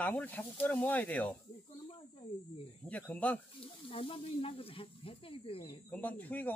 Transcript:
나무를 자꾸 끌어 모아야 돼요. 이제 금방 추위가.